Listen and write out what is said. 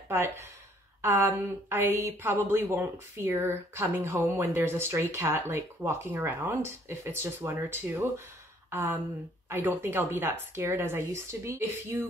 But I probably won't fear coming home when there's a stray cat like walking around, if it's just one or two. I don't think I'll be that scared as I used to be. If you